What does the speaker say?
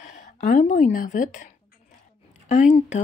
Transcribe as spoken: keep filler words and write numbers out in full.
Albo i nawet Eintopf.